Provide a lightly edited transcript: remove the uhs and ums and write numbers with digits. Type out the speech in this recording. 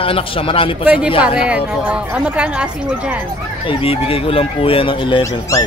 Anak siya, marami pa siyang Pwede pa rin. Opo. Oo. O, magkano asking mo dyan? Ay, bibigay ko lang po yan ng 11.5.